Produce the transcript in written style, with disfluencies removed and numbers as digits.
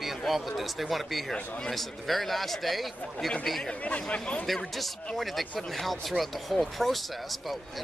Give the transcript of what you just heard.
Be involved with this. They want to be here. And I said, the very last day, you can be here. They were disappointed they couldn't help throughout the whole process, but